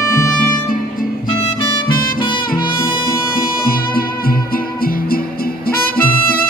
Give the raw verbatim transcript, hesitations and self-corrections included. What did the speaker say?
(no speech)